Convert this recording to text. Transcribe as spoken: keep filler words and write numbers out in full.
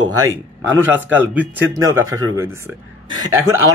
ভাই, মানুষ আজকাল বিচ্ছেদ নিয়েও ব্যবসা শুরু করে দিচ্ছে। এখন আমার।